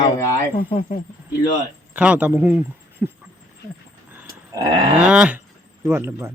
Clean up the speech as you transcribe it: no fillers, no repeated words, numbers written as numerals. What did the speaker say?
หลาย กินเลย ข้าวตำบักหุ่ง จวดละบาด